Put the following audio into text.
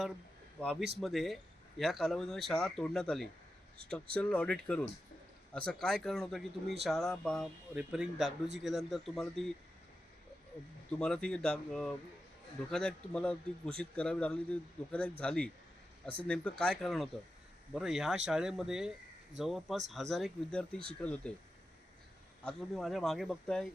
2022मध्ये ह्या कालावधीमध्ये शाळा तोडण्यात आली स्ट्रक्चरल ऑडिट करून. असं काय कारण होतं की तुम्ही शाळा रिपेरिंग डागडुजी केल्यानंतर तुम्हाला ती धोकादायक तुम्हाला ती घोषित करावी लागली, ती धोकादायक झाली, असं नेमकं काय कारण होतं? बरं, ह्या शाळेमध्ये जवळपास 1001 विद्यार्थी शिकत होते. आता तुम्ही माझ्या मागे बघताय.